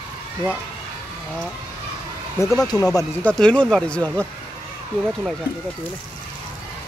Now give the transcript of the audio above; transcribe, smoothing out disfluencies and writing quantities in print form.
Đúng không ạ? Đó. Nếu các mép thùng nào bẩn thì chúng ta tưới luôn vào để rửa luôn. Như mép thùng này chẳng chúng ta tưới này.